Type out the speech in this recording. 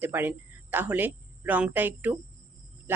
পারেন, তাহলে রঙটা একটু।